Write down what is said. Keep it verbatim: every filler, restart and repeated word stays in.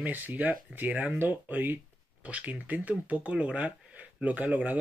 Me siga llenando y pues que intente un poco lograr lo que ha logrado.